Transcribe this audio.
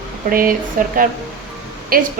આપણે સરકાર એ જ.